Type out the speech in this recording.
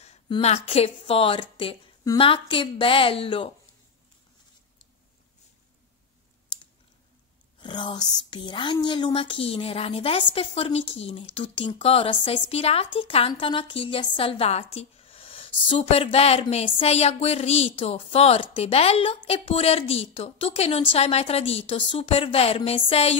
Ma che forte, ma che bello! Rospi, ragni e lumachine, rane, vespe e formichine, tutti in coro assai ispirati, cantano a chi li ha salvati. Super verme, sei agguerrito, forte, bello e pure ardito, tu che non ci hai mai tradito, super verme, sei